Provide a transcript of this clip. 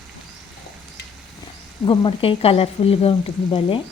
గుమ్మడికాయ కలర్ఫుల్గా ఉంటుంది భలే.